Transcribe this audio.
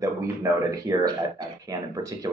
that we've noted here at CANN in particular.